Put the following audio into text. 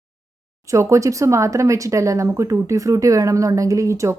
choco chips മാത്രം വെച്ചിട്ടല്ല, നമുക്ക് tutti Frooti വേണമെന്നുണ്ടെങ്കിൽ ഈ ചോക്കോ